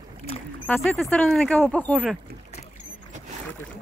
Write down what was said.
А с этой стороны на кого похоже?